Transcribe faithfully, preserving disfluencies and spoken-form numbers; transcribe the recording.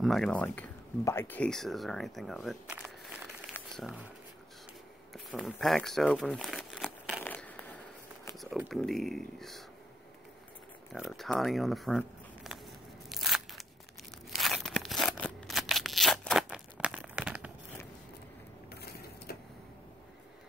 I'm not gonna like buy cases or anything of it. So, just got some packs to open. Let's open these. Got Ohtani on the front.